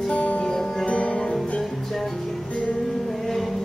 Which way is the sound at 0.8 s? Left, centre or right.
Left.